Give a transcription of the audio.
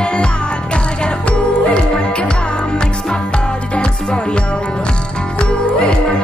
La, gotta get ooh, makes my body dance for you. Ooh.